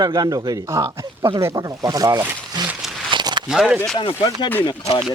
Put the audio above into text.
ગાંડો કરી. હા, પકડો પકડો. પકડો, હાલો. મારા બેટાનો પરસાદી ને ખાવા દે.